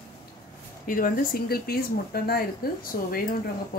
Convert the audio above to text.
இது வந்து single piece மட்டும்தான் இருக்குது. ஸோ வேணுன்றவங்க.